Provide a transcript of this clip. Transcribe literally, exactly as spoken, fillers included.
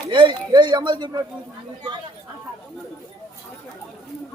ఏ ఏ MLA చెప్పినట్టు?